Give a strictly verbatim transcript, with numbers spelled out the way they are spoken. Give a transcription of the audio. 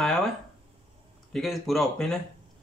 आया हुआ है, ठीक है, पूरा ओपन है।